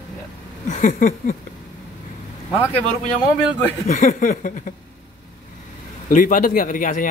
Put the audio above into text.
Ya. Malah kayak baru punya mobil gue. Lebih padat nggak ketika AC-nya?